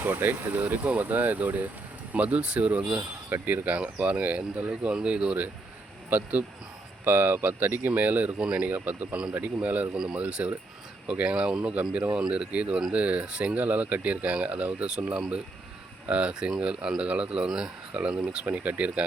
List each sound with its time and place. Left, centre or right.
0.0 s speech: right
3.2 s speech: right
4.7 s speech: centre
6.1 s speech: right
8.4 s speech: centre
8.6 s speech: right
9.9 s a man's voice: centre
10.2 s a man's voice: right
18.4 s speech: right